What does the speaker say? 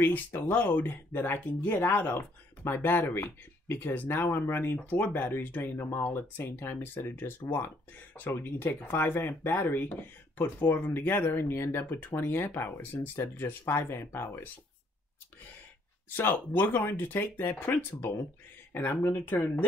Increase the load that I can get out of my battery, because now I'm running 4 batteries, draining them all at the same time instead of just one. So you can take a 5 amp battery, put 4 of them together, and you end up with 20 amp hours instead of just 5 amp hours. So we're going to take that principle, and I'm going to turn